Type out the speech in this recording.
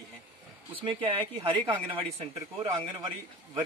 है। उसमें क्या है कि हर एक आंगनवाड़ी सेंटर को और आंगनवाड़ी।